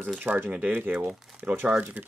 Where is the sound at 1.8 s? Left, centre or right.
Right.